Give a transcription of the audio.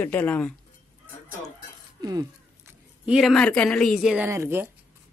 வெட்டலாம். ம், ஈரமாக இருக்கறனால ஈஸியாக தானே இருக்குது.